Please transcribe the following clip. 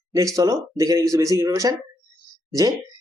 Next চলো দেখে নিই কিছু বেসিক ইনফরমেশন যে।